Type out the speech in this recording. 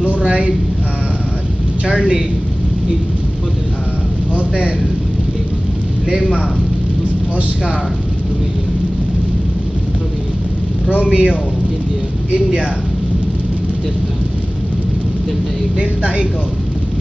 Chloride, Charlie, Hotel, Hotel, Lima, Lima, Oscar, Romeo, Romeo, Romeo, India, India, Delta, Delta Echo. Delta Echo.